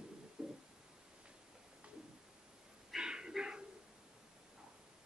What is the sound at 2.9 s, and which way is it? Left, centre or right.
Dog, centre.